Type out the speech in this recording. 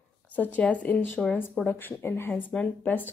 such as insurance, production enhancement, pest.